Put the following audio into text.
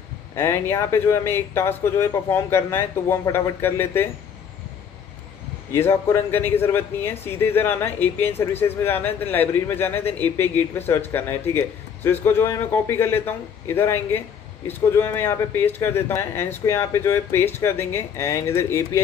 And यहाँ पे जो है हमें एक टास्क को जो है परफॉर्म करना है, तो वो हम फटाफट कर लेते हैं। ये सब आपको रन करने की जरूरत नहीं है, सीधे इधर आना है, API services में जाना है, then library में जाना है, then API gateway search करना है, ठीक है। सो इसको जो है मैं कॉपी कर लेता हूँ, इधर आएंगे, इसको जो है मैं यहाँ पे पेस्ट कर देता हूँ एंड इसको यहाँ पे जो है पेस्ट कर देंगे एंड इधर API।